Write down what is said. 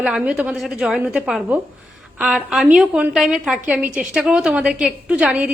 আমিও তোমাদের সাথে জয়েন হতে পারবো। আর আমিও কোন টাইমে থাকি আমি চেষ্টা করবো তোমাদেরকে একটু জানিয়ে।